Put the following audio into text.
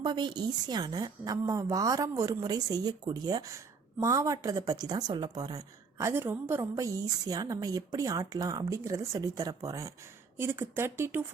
ரொம்பவே ஈஸியான நம்ம வாரம் ஒரு முறை செய்யக்கூடிய மாவாட்டுறதை பற்றி தான் சொல்ல போகிறேன். அது ரொம்ப ரொம்ப ஈஸியாக நம்ம எப்படி ஆட்டலாம் அப்படிங்கிறத சொல்லித்தர போகிறேன். இதுக்கு 30 to